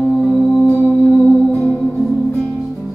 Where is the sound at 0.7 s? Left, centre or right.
Right.